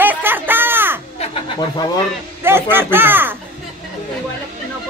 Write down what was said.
¡Descartada! Por favor. ¡Descartada!